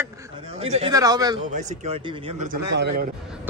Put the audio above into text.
इधर आओ पहले। ओ भाई सिक्योरिटी भी नहीं है अंदर, चलो पागल हो।